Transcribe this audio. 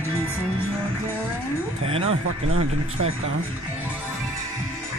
Do you think you're going? Tenner, fucking hell, I didn't expect that.